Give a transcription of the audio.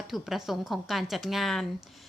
ตถุประสงค์ของการจัดงาน